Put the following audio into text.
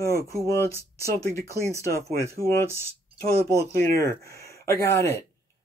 Who wants something to clean stuff with? Who wants toilet bowl cleaner? I got it.